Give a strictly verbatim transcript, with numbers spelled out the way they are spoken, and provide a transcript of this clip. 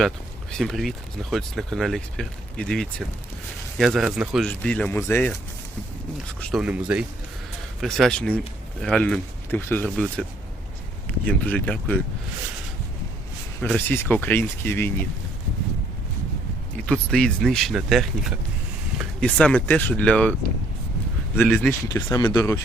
Ребят, всім привіт! Знаходитесь на каналі Експерт. І дивіться, я зараз знаходжусь біля музею, безкоштовний музей, присвячений реально тим, хто зробив це. Їм дуже дякую. Російсько-українській війні. І тут стоїть знищена техніка. І саме те, що для залізничників саме дорожче.